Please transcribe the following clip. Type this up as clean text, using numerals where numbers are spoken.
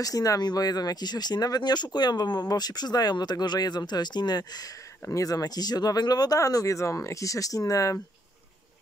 Roślinami, bo jedzą jakieś rośliny. Nawet nie oszukują, bo się przyznają do tego, że jedzą te rośliny. Jedzą jakieś źródła węglowodanów, jedzą jakieś roślinne.